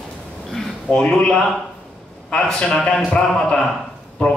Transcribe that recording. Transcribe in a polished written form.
Ο Λούλα άρχισε να κάνει πράγματα.